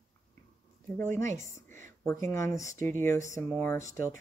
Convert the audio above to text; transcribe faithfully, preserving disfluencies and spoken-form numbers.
They're really nice. Working on the studio some more, still.